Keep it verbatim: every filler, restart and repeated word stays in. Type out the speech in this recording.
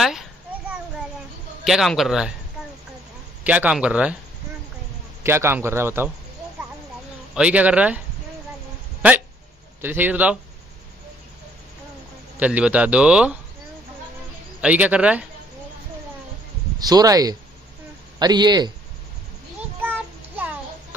है? क्या काम कर रहा है? क्या काम कर रहा है? क्या काम कर रहा है बताओ। और ये क्या कर रहा है? है जल्दी सही से बताओ, जल्दी बता दो। और ये क्या कर रहा है? सो रहा है ये। अरे ये।